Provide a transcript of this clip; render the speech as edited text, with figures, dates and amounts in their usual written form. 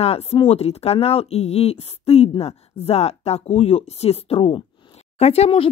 Смотрит канал, и ей стыдно за такую сестру. Хотя, может